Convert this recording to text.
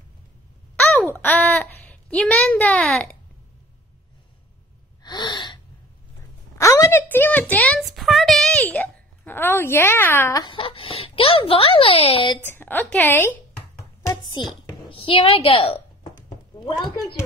Oh, you meant that. I want to do a dance party! Oh, yeah. Go Violet! Okay. Let's see. Here I go. Welcome to